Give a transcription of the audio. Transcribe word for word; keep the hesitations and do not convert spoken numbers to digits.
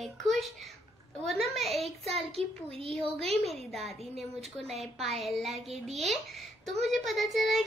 खुश। वो ना मैं एक साल की पूरी हो गई, मेरी दादी ने मुझको नए पायल ला के दिए, तो मुझे पता चला।